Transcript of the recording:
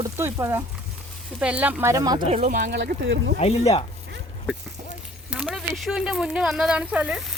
കൊടുത്തു. ഇപ്പൊ എല്ലാം മരം മാത്രമേ ഉള്ളൂ, മാങ്ങകളൊക്കെ തീർന്നു. അതിലില്ല. നമ്മൾ വിഷുവിന്റെ മുന്നേ വന്നതാണ് വെച്ചാല്.